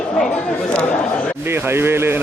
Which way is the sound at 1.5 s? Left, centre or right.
Right.